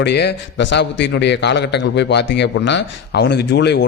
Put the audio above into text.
தசாபுத்தியினுடைய காலகட்டங்கள் போய் பார்த்தீங்க அப்படின்னா அவனுக்கு ஜூலை